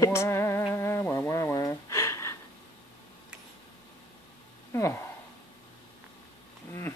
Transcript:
Wah, wah, wah, wah. Oh.